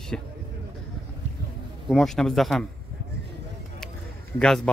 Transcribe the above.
Bu mashinamizda ham gaz.